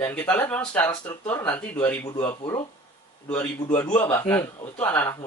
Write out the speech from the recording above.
Dan kita lihat memang secara struktur nanti 2020, 2022 bahkan itu anak-anak.